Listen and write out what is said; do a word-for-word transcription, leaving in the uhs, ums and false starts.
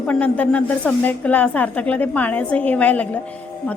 पण नंतर नंतर सम्यकला, सार्थकला ते पाण्याचं हे व्हायला लागलं. मग.